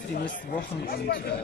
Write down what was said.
Für die nächsten Wochen und